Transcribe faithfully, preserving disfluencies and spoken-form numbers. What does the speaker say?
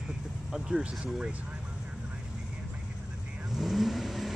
I'm curious to see this.